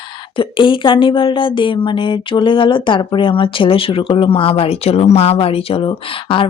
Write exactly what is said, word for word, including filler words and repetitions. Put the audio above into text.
তো এই কার্নিভালটা দিয়ে মানে চলে গেল। তারপরে আমার ছেলে শুরু করলো, মা বাড়ি চলো, মা বাড়ি চলো। আর।